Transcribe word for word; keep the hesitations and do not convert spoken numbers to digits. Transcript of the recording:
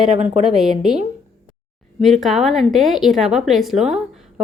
రవ్వను కూడా వేయండి. మీరు కావాలంటే ఈ రవ్వ ప్లేస్లో.